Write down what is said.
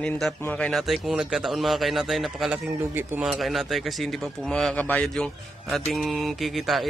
Paninda mga kainatay. Kung nagkataon mga kainatay, napakalaking lugi po mga kainatay kasi hindi pa po makakabayad yung ating kikitain.